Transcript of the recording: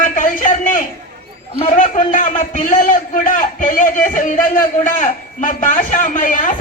కల్చర్ని మరవకుండా మా పిల్లలకు కూడా తెలియజేసే విధంగా కూడా మా భాష, మా యాస.